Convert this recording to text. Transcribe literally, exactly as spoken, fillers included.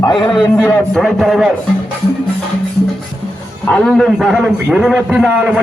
அகில இந்திய துணைத் தலைவர் அல்லும் பகலும் இருபத்தி நாலு மணி.